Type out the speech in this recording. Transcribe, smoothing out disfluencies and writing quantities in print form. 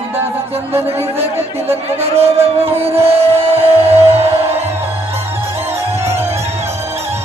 दास चंदन की तिलक करो रघुवीर।